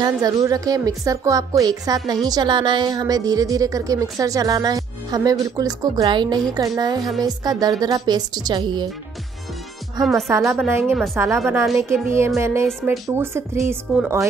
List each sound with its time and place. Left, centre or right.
0.0 s a woman's voice: centre
10.0 s speech: centre
10.3 s a woman's voice: centre
12.6 s a woman's voice: centre